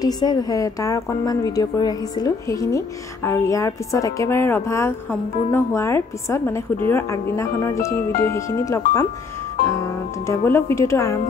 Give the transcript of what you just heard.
দিছে, তাৰ অকণমান ভিডিঅ' কৰি ৰাখিছিলোঁ সেইখিনি। আৰু ইয়াৰ পিছত একেবাৰে ৰভা সম্পূৰ্ণ হোৱাৰ পিছত, মানে সুদূৰৰ আগদিনাখনৰ যিখিনি ভিডিঅ' সেইখিনিত লগ পাম। তেন্তে ব'লক ভিডিঅ'টো আৰম্ভ।